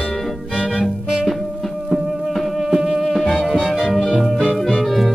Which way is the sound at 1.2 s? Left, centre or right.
Centre.